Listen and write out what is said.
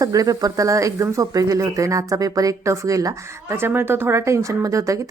सगळे पेपर त्याला एकदम सोपे गेले होते आणि आजचा पेपर एक टफ गेला, त्याच्यामुळे तो थोडा टेन्शनमध्ये होता की.